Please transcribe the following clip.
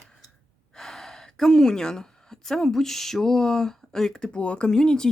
Communion. Це, мабуть, що як типу community.